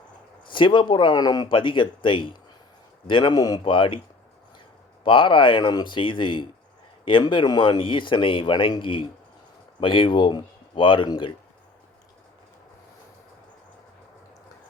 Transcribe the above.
சிவபுராணம் பதிகத்தை தினமும் பாடி பாராயணம் செய்து எம்பெருமான் ஈசனை வணங்கி மகிழ்வோம் வாருங்கள்.